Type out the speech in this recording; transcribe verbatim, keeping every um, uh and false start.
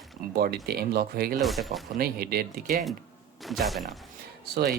বডিতে M lock হয়ে গেলে ওটা কখনোই হেডের দিকে যাবে না। সো এই।